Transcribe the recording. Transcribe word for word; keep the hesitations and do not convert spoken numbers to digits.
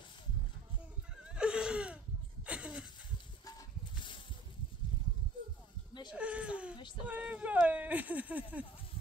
ماشي ماشي.